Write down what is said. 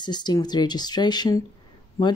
Assisting with registration.